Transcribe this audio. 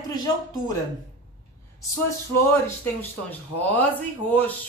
De altura. Suas flores têm os tons rosa e roxo.